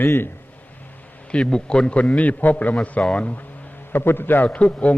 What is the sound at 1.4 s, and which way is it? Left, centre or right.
Speech, centre.